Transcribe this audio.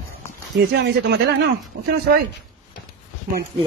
Y encima me dice, tómatela. No, usted no se va a ir. Bueno.